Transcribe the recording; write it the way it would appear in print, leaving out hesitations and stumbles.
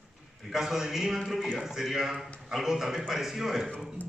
El caso de mínima entropía sería algo tal vez parecido a esto.